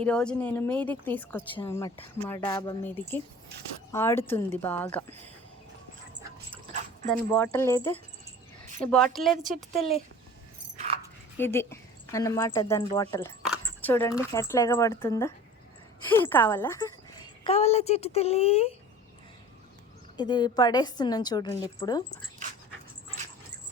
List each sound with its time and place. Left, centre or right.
0.0 s a woman's voice: centre
7.3 s a woman's voice: centre
8.8 s a woman's voice: centre
9.3 s a woman's voice: right
10.8 s dog: right
11.3 s a woman's voice: centre
20.1 s a woman's voice: centre
22.4 s dog: right